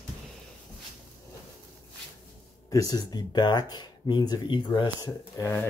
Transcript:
This is the back means of egress.